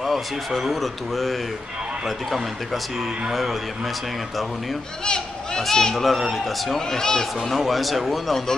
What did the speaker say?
Wow, sí, fue duro. Estuve prácticamente casi 9 o 10 meses en Estados Unidos haciendo la rehabilitación. Fue una jugada en segunda, un doble.